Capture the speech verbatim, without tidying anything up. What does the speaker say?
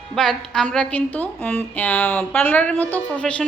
But আমরা কিন্তু পার্লারের মতো প্রফেশনাল।